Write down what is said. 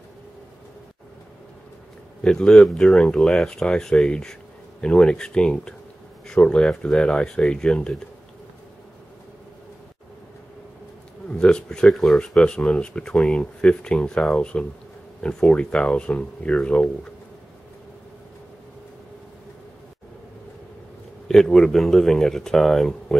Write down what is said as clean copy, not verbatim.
It lived during the last ice age and went extinct shortly after that ice age ended. This particular specimen is between 15,000 and 40,000 years old. It would have been living at a time when